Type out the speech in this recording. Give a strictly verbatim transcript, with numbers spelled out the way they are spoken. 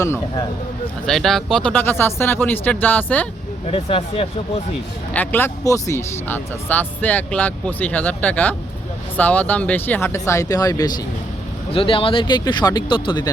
জন্য। হ্যাঁ। আচ্ছা, এটা কত টাকা চাচ্ছেন এখন স্টেট যা আছে? এটা চাচ্ছি একশো পঁচিশ। এক লাখ পঁচিশ। আচ্ছা, চাচ্ছে এক লাখ পঁচিশ হাজার টাকা। চাওয়া দাম বেশি, হাটে চাইতে হয় বেশি। যদি আমাদেরকে একটু সঠিক তথ্য দিতেন।